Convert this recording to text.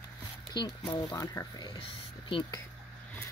Pink mold on her face. The pink.